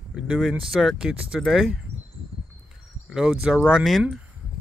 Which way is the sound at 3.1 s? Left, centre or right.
Centre.